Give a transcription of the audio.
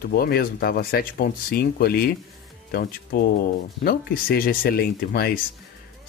Boa mesmo, tava 7.5 ali. Então, tipo, não que seja excelente, mas